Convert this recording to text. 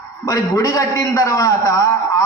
మరి గుడి కట్టిన తర్వాత.